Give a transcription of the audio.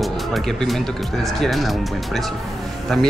Cualquier pigmento que ustedes quieran a un buen precio. También.